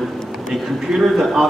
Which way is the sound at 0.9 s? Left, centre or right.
Centre.